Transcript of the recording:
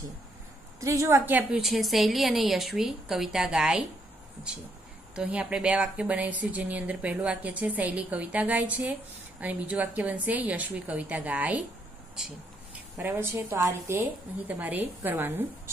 ત્રીજું વાક્ય આપ્યું છે, શૈલી અને યશવી કવિતા ગાય છે. તો અહીં આપણે બે વાક્ય બનાવીશું, જેની અંદર પહેલું વાક્ય છે શૈલી કવિતા ગાય છે અને બીજું વાક્ય બનશે યશવી કવિતા ગાય છે. બરાબર છે? તો આ રીતે અહીં તમારે કરવાનું.